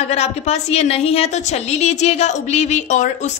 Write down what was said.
अगर आपके पास ये नहीं है तो छल्ली लीजिएगा उबली हुई और उस।